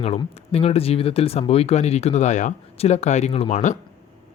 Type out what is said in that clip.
നിങ്ങളുടെ ജീവിതത്തിൽ സംഭവിക്കുവാനിരിക്കുന്നതായ ചില കാര്യങ്ങളുമാണ്.